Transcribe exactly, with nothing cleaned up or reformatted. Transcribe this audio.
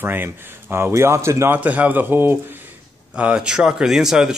Frame. Uh, we opted not to have the whole uh, truck or the inside of the